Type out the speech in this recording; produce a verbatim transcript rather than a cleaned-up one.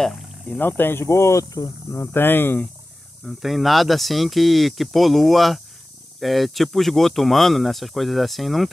E não tem esgoto, não tem, não tem nada assim que, que polua, é, tipo esgoto humano, nessas coisas assim, não.